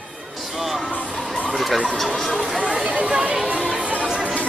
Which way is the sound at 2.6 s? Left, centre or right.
Right.